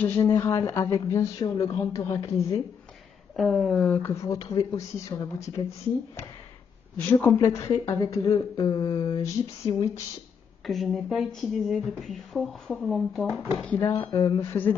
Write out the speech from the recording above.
Général avec bien sûr le grand oraclisé que vous retrouvez aussi sur la boutique Etsy. Je compléterai avec le Gypsy Witch que je n'ai pas utilisé depuis fort fort longtemps et qui là me faisait